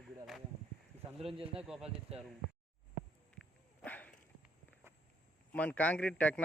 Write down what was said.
గుడి అలాగే ఉంది. ఈ సందులోంచి వెళ్తే గోపాల తెచ్చారు. మన కాంక్రీట్.